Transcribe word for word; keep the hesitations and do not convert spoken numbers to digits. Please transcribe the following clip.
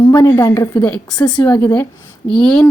ತುಂಬಾ ಡ್ಯಾಂಡ್ರಫ್ ಇದೆ, ಎಕ್ಸೆಸಿವ್ ಆಗಿದೆ. ಏನು.